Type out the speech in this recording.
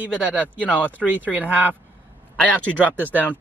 Leave it at a 3, 3.5. I actually dropped this down.